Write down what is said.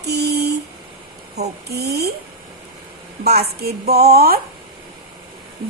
Hockey, basketball.